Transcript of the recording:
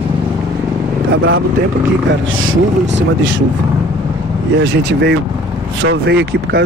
Tá brabo o tempo aqui, cara. Chuva em cima de chuva. E a gente só veio aqui por causa